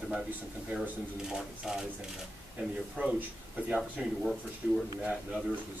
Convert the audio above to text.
There might be some comparisons in the market size and the approach, but the opportunity to work for Stuart and Matt and others was